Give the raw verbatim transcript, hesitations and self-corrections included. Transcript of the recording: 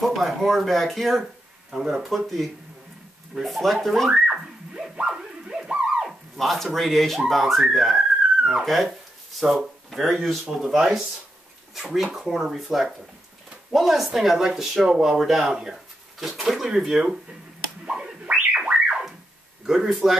Put my horn back here. I'm gonna put the reflector in. Lots of radiation bouncing back, okay? So, very useful device, three corner reflector. One last thing I'd like to show while we're down here. Just quickly review. Good reflector.